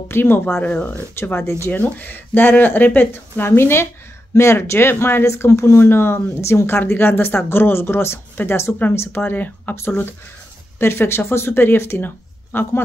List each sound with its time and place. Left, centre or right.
0.1 s speech: left
0.7 s speech: left
1.1 s speech: left
1.7 s speech: left
9.2 s speech: left
9.8 s speech: left